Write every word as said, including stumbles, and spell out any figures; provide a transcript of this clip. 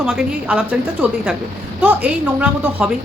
তোমাকে নিয়ে আলাপচারিতা চলতেই থাকবে। তো এই নোংরামো তো হবেই।